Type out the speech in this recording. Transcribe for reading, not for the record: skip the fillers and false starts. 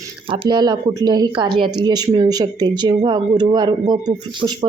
आपल्याला कुठल्याही कार्यात यश मिळू शकते. जेव्हा गुरुवार व पुष्प.